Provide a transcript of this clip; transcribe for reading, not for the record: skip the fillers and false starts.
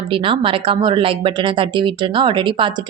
அப்படின்னா மறக்காமல் ஒரு லைக் பட்டனை தட்டி விட்டுருங்க. ஆல்ரெடி பார்த்துட்டு.